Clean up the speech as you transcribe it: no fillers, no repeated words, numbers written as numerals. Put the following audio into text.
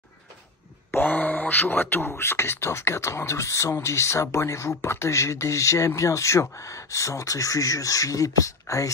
Bonjour à tous, Christophe 9210, abonnez-vous, partagez des j'aime bien sûr. Centrifugeuse Philips.